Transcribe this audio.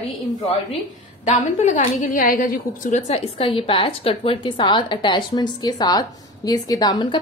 Embroidery. दामन पे लगाने के लिए आएगा जी खूबसूरत सा इसका ये पैच कटवर्क के साथ, अटैचमेंट्स के साथ। ये इसके दामन का।